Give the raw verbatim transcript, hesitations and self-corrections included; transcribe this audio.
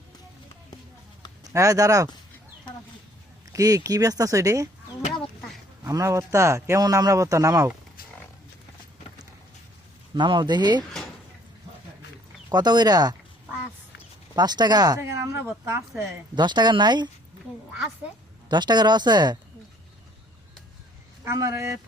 হ্যাঁ দাঁড়াও, কি কি ব্যস্ত আছো এটি? আমরা ভর্তা। আমরা ভর্তা কেমন? আমরা ভর্তা নামাও, নামাও দেখি। কত কইরা? পাঁচ। পাঁচ টাকা। আমরা ভর্তা আছে। দশ টাকা নাই? আছে। দশ টাকারও আছে। আমার।